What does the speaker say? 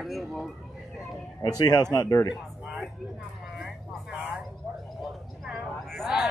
Let's see how it's not dirty.